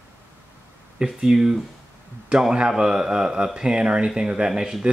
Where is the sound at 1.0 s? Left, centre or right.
Centre.